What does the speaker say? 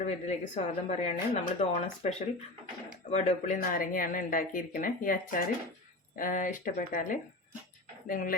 വീട്ടിലേക്ക് സ്വാഗതം പറയുകയാണെങ്കിൽ നമ്മളിത് ഓണം സ്പെഷ്യൽ വടുവപ്പുളി നാരങ്ങയാണ് ഉണ്ടാക്കിയിരിക്കുന്നത്. ഈ അച്ചാർ ഇഷ്ടപ്പെട്ടാൽ നിങ്ങൾ